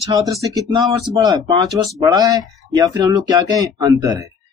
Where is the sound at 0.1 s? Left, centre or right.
Centre.